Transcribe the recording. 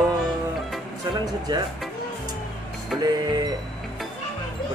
Senang saja, boleh.